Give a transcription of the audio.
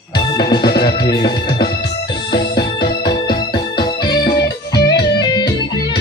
อีกหนึ่งผลงานเพลงนะครับ